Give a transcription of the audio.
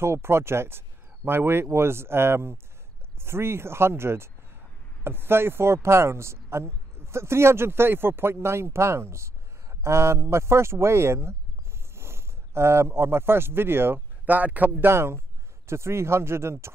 Whole project, my weight was 334 pounds and 334.9 pounds, and my first weigh-in, or my first video, that had come down to 320.